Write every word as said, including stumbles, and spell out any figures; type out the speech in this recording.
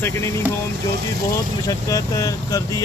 Second inning home, جو کہ بہت مشقت کردی۔